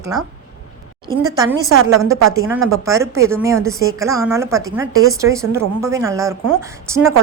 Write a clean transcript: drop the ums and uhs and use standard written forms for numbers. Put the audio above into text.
இந்த தண்ணி சாறில் வந்து பார்த்திங்கன்னா நம்ம பருப்பு எதுவுமே வந்து சேர்க்கல. ஆனாலும் பார்த்திங்கன்னா டேஸ்ட் வைஸ் வந்து ரொம்பவே நல்லாயிருக்கும். சின்ன.